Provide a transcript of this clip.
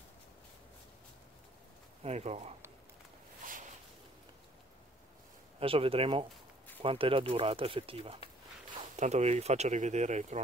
Ecco qua. Adesso vedremo quant'è la durata effettiva. Tanto vi faccio rivedere il cronometro.